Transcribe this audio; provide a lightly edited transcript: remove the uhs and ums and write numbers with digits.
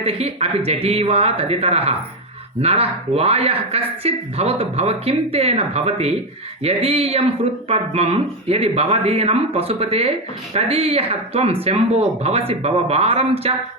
హి అపి జటీవా తదితరః నరః వాయః కశ్చిత్ భవతు భవ కిం తేన భవతి యదీయం హృత్పద్మం యది భవదీనం పశుపతే తదీయః త్వం శంభో భవసి భవభారం చ.